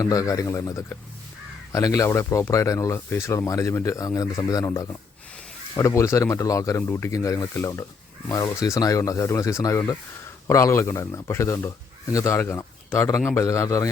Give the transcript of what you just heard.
കാര്യങ്ങളാണ് ഇതൊക്കെ. അല്ലെങ്കിൽ അവിടെ പ്രോപ്പറായിട്ട് അതിനുള്ള വേസ്റ്റുള്ള മാനേജ്മെൻറ്റ് അങ്ങനെ സംവിധാനം ഉണ്ടാക്കണം. അവിടെ പോലീസുകാരും മറ്റുള്ള ആൾക്കാരും ഡ്യൂട്ടിക്കും കാര്യങ്ങളൊക്കെ എല്ലാം ഉണ്ട്. മഴ സീസൺ ആയതുകൊണ്ട്, ശബരിമല സീസൺ ആയതുകൊണ്ട് അവിടെ ആളുകളൊക്കെ ഉണ്ടായിരുന്നു. പക്ഷേ ഇതുണ്ടോ, നിങ്ങൾക്ക് താഴെ കാണാം. താഴെ ഇറങ്ങാൻ പറ്റില്ല. താഴെ ഇറങ്ങി.